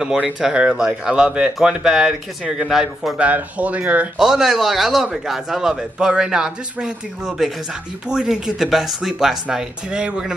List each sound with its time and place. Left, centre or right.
0.2 s speech: centre
3.2 s speech: centre
4.2 s a man's voice: centre